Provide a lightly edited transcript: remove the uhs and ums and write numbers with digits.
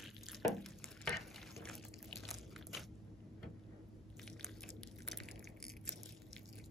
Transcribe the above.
(no speech)